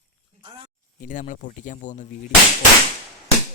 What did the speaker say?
ഇനി നമ്മൾ പൊട്ടിക്കാൻ പോകുന്ന വീഡിയോ.